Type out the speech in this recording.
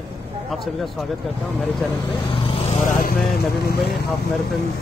आप सभी का स्वागत करता हूँ मेरे चैनल पे। और आज मैं नवी मुंबई हाफ मैराथन।